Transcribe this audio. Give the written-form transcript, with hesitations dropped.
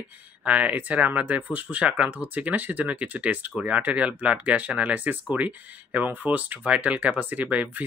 এছাড়া আমাদের ফুসফুসে আক্রান্ত হচ্ছে কিনা সেজন্য কিছু টেস্ট করি। Arterial blood gas analysis করি এবং forced vital capacity বা